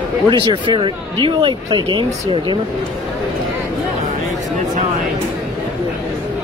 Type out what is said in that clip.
What is your favorite? Do you like play games? You're a gamer? Yeah, that's how I.